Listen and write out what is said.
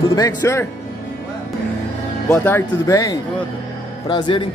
Tudo bem com o senhor? Boa tarde, tudo bem? Tudo. Prazer em